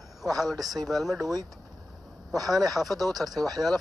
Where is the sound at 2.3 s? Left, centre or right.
Right.